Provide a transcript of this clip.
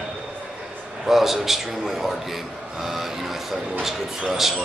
Well, it was an extremely hard game. I thought what was good for us